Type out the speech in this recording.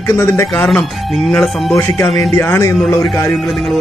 ക്കുന്നതിന്റെ കാരണം നിങ്ങളെ സന്തോഷിക്കാൻ വേണ്ടിയാണ് എന്നുള്ള ഒരു കാര്യമെങ്കിലും നിങ്ങൾ.